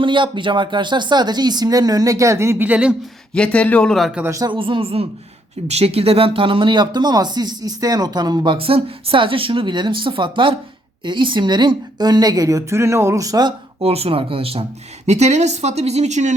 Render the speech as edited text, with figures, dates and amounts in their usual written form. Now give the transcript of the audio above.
Yapmayacağım arkadaşlar. Sadece isimlerin önüne geldiğini bilelim. Yeterli olur arkadaşlar. Uzun uzun bir şekilde ben tanımını yaptım ama siz isteyen o tanımı baksın. Sadece şunu bilelim. Sıfatlar isimlerin önüne geliyor. Türü ne olursa olsun arkadaşlar. Niteleme sıfatı bizim için önemli.